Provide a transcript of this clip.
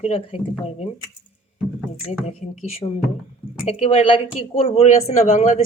করে খাইতে পারবেন। এই যে দেখেন কি সুন্দর, একেবারে লাগে কি কোল ভরে আছে না বাংলাদেশ।